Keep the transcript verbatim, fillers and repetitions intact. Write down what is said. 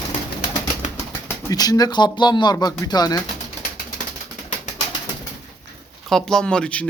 İçinde kaplan var bak bir tane. Kaplan var içinde.